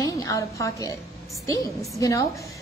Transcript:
Out-of-pocket things, you know?